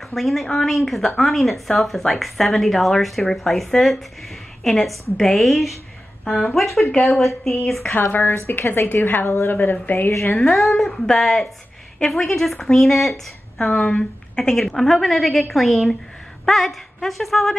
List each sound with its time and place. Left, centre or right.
0.1 s speech: centre
7.8 s a woman's voice: left
10.3 s speech: centre
13.6 s a woman's voice: centre
14.6 s speech: centre